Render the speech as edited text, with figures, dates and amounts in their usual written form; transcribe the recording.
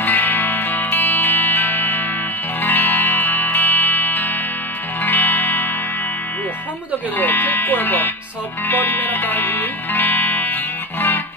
お、ハムだけど結構やっぱさっぱりめな感じ。